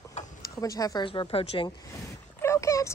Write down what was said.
A whole bunch of heifers were approaching. No calves.